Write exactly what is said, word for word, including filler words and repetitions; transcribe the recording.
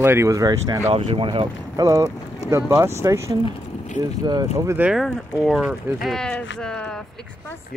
Lady was very standoffish, didn't want to help. Hello, the bus station is uh, over there, or is it? As uh, Flixbus?